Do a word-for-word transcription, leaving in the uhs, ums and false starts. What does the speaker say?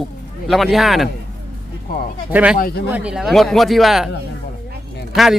รางวัลที่ห้านั่น ใช่ไหม งวดงวดที่ว่า ห้า